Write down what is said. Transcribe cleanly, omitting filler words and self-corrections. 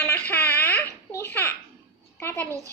นะคะ นี่ค่ะ ก็จะมี